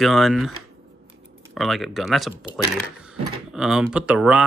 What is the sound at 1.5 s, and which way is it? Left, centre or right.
Speech, centre.